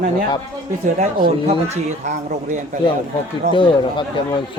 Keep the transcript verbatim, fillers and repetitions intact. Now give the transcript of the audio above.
อันเนี้ย นะครับ พี่เสือได้โอนเข้าบัญชีทางโรงเรียนไป เครื่อง แล้ว คอมพิวเตอร์นะครับจำนวน